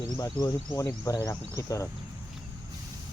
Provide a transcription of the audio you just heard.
પેલી બાજુ હજુ પોણી જ ભરાઈ રાખું ખેતર.